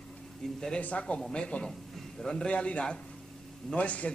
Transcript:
Interesa como método, pero en realidad no es que